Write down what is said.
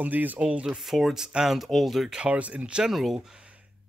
On these older Fords and older cars in general.